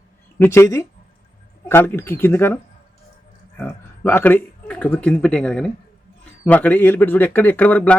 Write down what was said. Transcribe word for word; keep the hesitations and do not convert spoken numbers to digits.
నువ్వు చేయి కాలు కి- కింద కాను. ఆ, నువ్వు అక్కడ కింద కింద పెట్టేం కదా, కానీ నువ్వు అక్కడ ఏలు పెట్టి చూడు, ఎక్కడ ఎక్కడ వరకు బ్లాక్.